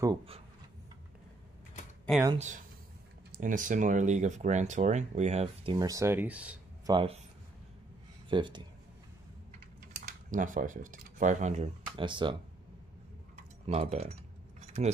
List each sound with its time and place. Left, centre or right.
0.0 s speech: centre
2.3 s speech: right; by 6.6 s centre
6.9 s speech: centre
8.3 s speech: centre
10.0 s speech: right
13.4 s keys jangling: right